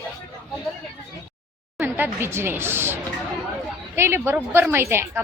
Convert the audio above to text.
म्हणतात बिझनेस. ते बरोबर माहीत आहे का.